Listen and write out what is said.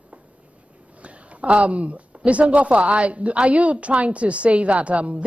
Mr. Ngofa, are you trying to say that